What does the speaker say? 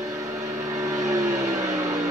(no speech)